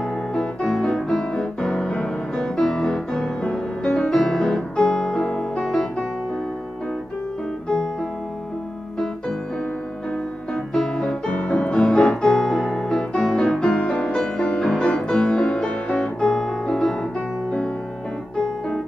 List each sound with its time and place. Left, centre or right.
0.7 s music: centre
10.5 s music: centre
11.1 s music: left; by 12.7 s centre
13.2 s music: left
16.2 s piano: centre